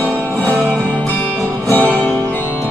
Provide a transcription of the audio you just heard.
(no speech)